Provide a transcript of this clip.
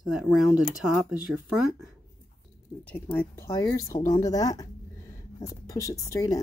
So that rounded top is your front. I'm going to take my pliers, hold on to that as I push it straight in.